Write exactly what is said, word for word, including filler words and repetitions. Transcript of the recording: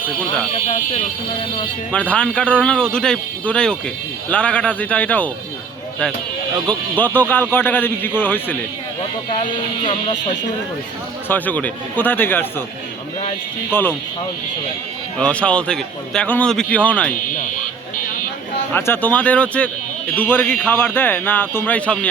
কোনটা? কাটা আছে, রসুন লাগানো আছে। মানে ধান কাটার না, দুটাই দুটাই ওকে। লারা কাটা যেটা, এটাও। দেখ, গ- গতকাল ক টাকা দিয়ে বিক্রি করে হয়েছিল? গতকাল আমরা ছয়শো করে করেছি। ছয়শো করে। কোথা থেকে আসছো? আমরা আসছি কলম। শাওল সবাই। ও, শাওল থেকে। তো এখন মতো বিক্রি হও নাই? না। আচ্ছা, তোমাদের হচ্ছে দুপুরে কি খাবার দেয় না তোমরাই সব নিয়ে?